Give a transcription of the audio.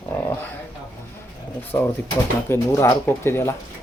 3024, 106ಕ್ಕೆ ಹೋಗ್ತಿದೆಯಲ್ಲ.